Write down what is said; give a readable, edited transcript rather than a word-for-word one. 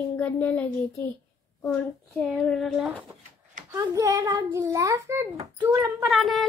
करने लगी थी। कौन से मेरा लेफ्ट? हाँ, गेट लेफ्ट 2 नंबर आने।